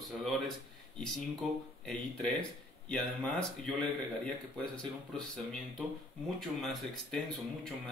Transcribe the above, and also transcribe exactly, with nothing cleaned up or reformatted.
Procesadores i cinco e i tres, y además yo le agregaría que puedes hacer un procesamiento mucho más extenso, mucho más.